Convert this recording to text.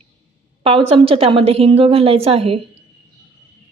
पाव चमचा त्यामध्ये हिंग घालायचा आहे.